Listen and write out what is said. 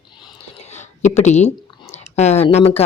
இப்படி நமக்கு.